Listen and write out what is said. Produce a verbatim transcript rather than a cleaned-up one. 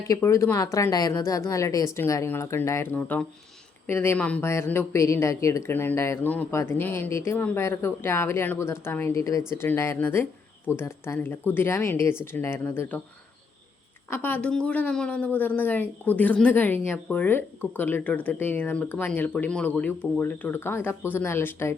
ഉണ്ടാക്കിയപ്പോഴും ഇത് മാത്രം ഉണ്ടായിരുന്നത്. അത് നല്ല ടേസ്റ്റും കാര്യങ്ങളൊക്കെ ഉണ്ടായിരുന്നു കേട്ടോ. പിന്നെ ഇതേ മമ്പയറിന്റെ ഉപ്പേരി ഉണ്ടാക്കി എടുക്കണുണ്ടായിരുന്നു. അപ്പോൾ അതിന് വേണ്ടിയിട്ട് മമ്പയറൊക്കെ രാവിലെയാണ് പുതിർത്താൻ വേണ്ടിയിട്ട് വെച്ചിട്ടുണ്ടായിരുന്നത്. പുതിർത്താനല്ല, കുതിരാൻ വേണ്ടി വെച്ചിട്ടുണ്ടായിരുന്നത് കേട്ടോ. അപ്പോൾ അതും കൂടെ നമ്മളൊന്ന് കുതിർന്ന് കഴി കുതിർന്ന് കഴിഞ്ഞപ്പോൾ കുക്കറിലിട്ട് കൊടുത്തിട്ട് ഇനി നമുക്ക് മഞ്ഞൾപ്പൊടി, മുളക് പൊടി, ഉപ്പും കൂടി ഇട്ട് കൊടുക്കാം. ഇത് അപ്പൂസിന് നല്ല ഇഷ്ടമായി.